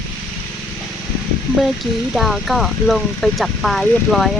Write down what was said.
เมื่อกี้ดาวก็ลงไปจับปลาเรียบร้อย